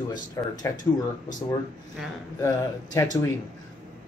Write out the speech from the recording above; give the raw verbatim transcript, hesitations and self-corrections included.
Or tattooer, what's the word? Yeah. Uh, tattooing.